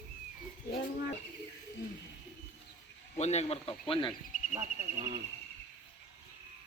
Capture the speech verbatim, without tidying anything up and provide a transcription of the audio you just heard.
ಏನು ಮಾಡಿ? ಫೋನ್ಯಾಗ ಬರ್ತಾವ, ಫೋನ್ಯಾಗ. ಬರ್ತದೆ. ಹ್ಞೂ.